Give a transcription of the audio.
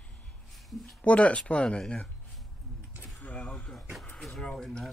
Would explain it, yeah. Right, I'll go. Is there out in there?